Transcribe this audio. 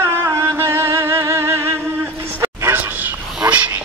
Amen. Jezus głosi.